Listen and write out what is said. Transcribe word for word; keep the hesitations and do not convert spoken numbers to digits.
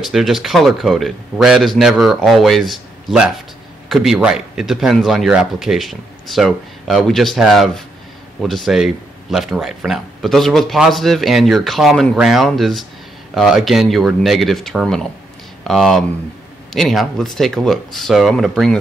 They're just color-coded. Red is never always left. Could be right. It depends on your application. So uh, we just have, we'll just say left and right for now. But those are both positive, and your common ground is, uh, again, your negative terminal. Um, anyhow, let's take a look. So I'm gonna bring this